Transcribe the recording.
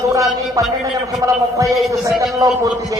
దూరాన్ని 12 నిమిషముల 35 సెకండ్లో పూర్తి.